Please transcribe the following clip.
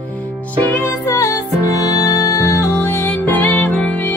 Jesus now in every